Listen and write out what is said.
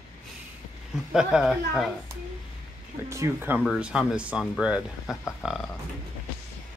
What can I see? A cucumber's hummus on bread.